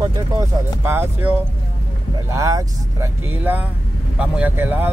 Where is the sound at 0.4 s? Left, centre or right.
Centre.